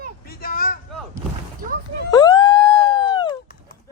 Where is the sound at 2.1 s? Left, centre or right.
Centre.